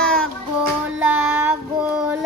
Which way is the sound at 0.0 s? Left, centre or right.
Centre.